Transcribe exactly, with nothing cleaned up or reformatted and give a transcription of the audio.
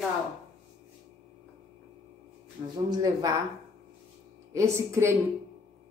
Ó. Nós vamos levar esse creme.